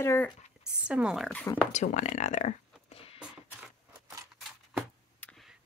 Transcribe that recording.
That are similar to one another.